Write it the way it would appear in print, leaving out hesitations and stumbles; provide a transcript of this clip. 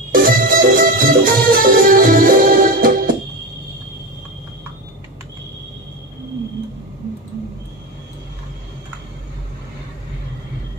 (no speech)